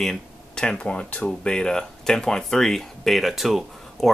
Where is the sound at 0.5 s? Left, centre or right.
Centre.